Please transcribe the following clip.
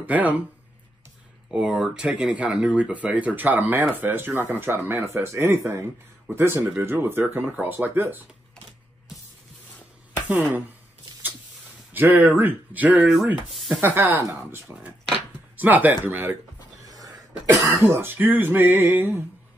Them or take any kind of new leap of faith or try to manifest. You're not going to try to manifest anything with this individual if they're coming across like this. Jerry, Jerry. No, I'm just playing. It's not that dramatic. Excuse me.